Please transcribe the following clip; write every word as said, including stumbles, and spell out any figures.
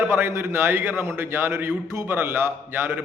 പറയുന്ന ഒരു ന്യായീകരണമുണ്ട്, ഞാനൊരു യൂട്യൂബർ അല്ല, ഞാനൊരു.